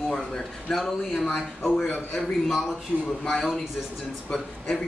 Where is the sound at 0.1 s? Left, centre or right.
Centre.